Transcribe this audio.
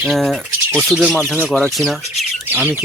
ওষুধের মাধ্যমে করাচ্ছি না। আমি।